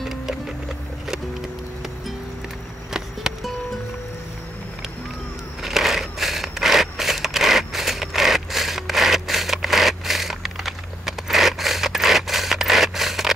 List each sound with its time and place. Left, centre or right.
0.0 s music: centre
2.9 s music: centre
5.6 s crushing: centre